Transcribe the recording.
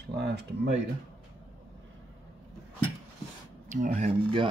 Sliced tomato. I have got